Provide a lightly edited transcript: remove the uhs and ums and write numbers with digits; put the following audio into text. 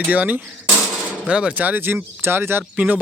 દેવાની, બરાબર? ચારે ચારે ચાર પિનો.